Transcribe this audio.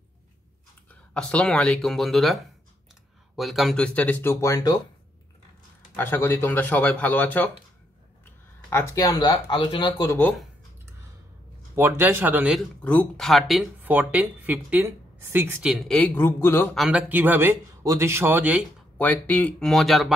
আসসালামু আলাইকুম বন্ধুরা, welcome to studies 2.0। আশা করি তোমরা সবাই ভালো আছো। আজকে আমরা আলোচনা করব পর্যায় সারণীর গ্রুপ 13, 14, 15, 16 এই গ্রুপগুলো আমরা কিভাবে অতি সহজেই কয়েকটি মজার।